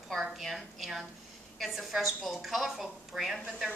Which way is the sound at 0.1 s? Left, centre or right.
Centre.